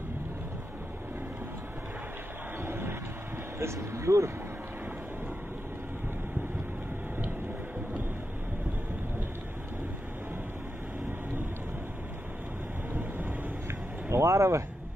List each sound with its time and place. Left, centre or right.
2.6 s vehicle: right
3.5 s speech: right
14.1 s vehicle: right